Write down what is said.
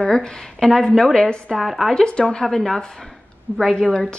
And I've noticed that I just don't have enough regular